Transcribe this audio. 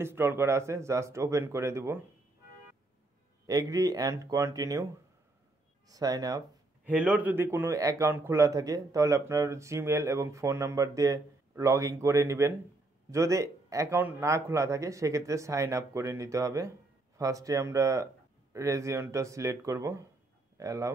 Install করা আছে, just open করে দেব। Agree and continue, sign up. হেলোর যদি কোনো অ্যাকাউন্ট খোলা থাকে তাহলে আপনার জিমেল এবং ফোন নাম্বার দিয়ে লগ ইন করে নেবেন। যদি অ্যাকাউন্ট না খোলা থাকে সেক্ষেত্রে সাইন আপ করে নিতে হবে। ফার্স্টে আমরা রেজিয়নটা সিলেক্ট করব, অ্যালাউ।